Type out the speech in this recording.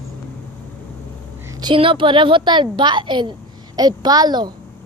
Si no, por eso está el palo.